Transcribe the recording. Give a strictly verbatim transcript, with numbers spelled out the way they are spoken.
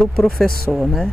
Do professor, né?